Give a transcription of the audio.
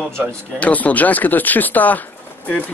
Odrzańskie. Krosno Odrzańskie to jest 300.